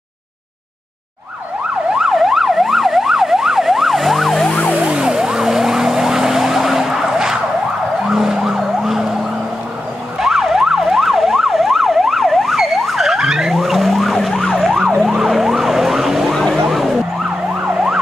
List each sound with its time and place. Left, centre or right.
1.9 s emergency vehicle: centre
4.7 s emergency vehicle: right; by 9.0 s centre
10.1 s emergency vehicle: centre
13.5 s emergency vehicle: centre
16.3 s emergency vehicle: centre
16.6 s emergency vehicle: centre
17.6 s emergency vehicle: centre